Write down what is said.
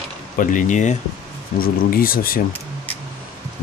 Подлиннее, уже другие совсем.